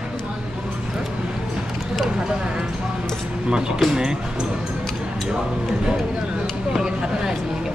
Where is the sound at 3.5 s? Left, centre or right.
Centre.